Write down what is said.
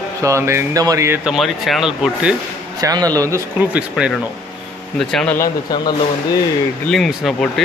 So அந்த இந்த மாதிரி ஏற்ற மாதிரி சேனல் போட்டு சேனலில் வந்து ஸ்க்ரூ ஃபிக்ஸ் பண்ணிடணும். இந்த சேனலில் வந்து ட்ரில்லிங் மிஷினை போட்டு.